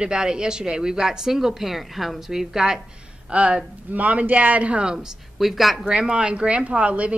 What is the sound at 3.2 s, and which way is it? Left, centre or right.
Speech, right.